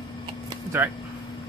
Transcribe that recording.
It's alright.